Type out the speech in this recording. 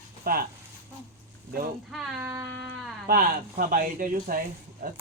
ป้า เดี๋ยว ขนมทา ป้าผ้าใบเจะอยุไส